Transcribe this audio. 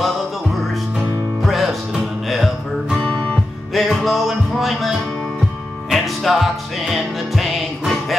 Of the worst president ever. There's low employment and stocks in the tank.